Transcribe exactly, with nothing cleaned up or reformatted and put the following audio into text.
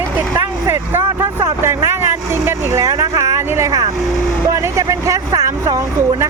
ติดตั้งเสร็จก็ทดสอบจากหน้างานจริงกันอีกแล้วนะคะ นี่เลยค่ะ ตัวนี้จะเป็น Cat สามสองศูนย์นะ